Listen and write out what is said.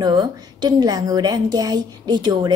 Nữa, Trinh là người đã ăn chay, đi chùa để.